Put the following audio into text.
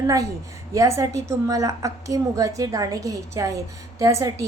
नाही. यासाठी तुम्हाला अख्खे मुगाचे दाणे घ्यायचे आहेत. त्यासाठी.